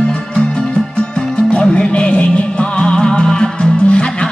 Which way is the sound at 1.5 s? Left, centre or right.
Left.